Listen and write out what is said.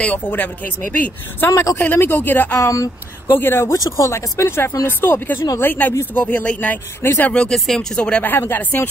Off or whatever the case may be. So I'm like, okay, let me go get a what you call like a spinach wrap from the store, because you know, late night, we used to go over here late night and they used to have real good sandwiches or whatever. I haven't got a sandwich.